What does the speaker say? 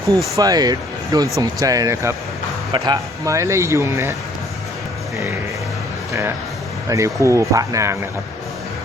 คู่ไฟโดนส่งใจนะครับปะทะไม้ไล่ยุงนะฮะ นี่ นะฮะอันนี้คู่พระนางนะครับ